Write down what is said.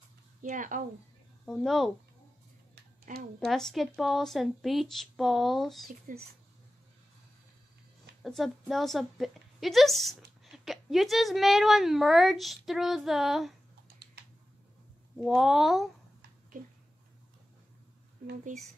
Yeah, oh. Oh no. Ow. Basketballs and beach balls. Take this. That was a bit. You just made one merge through the wall. Get these.